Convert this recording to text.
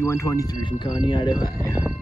123 from Conneaut, Ohio.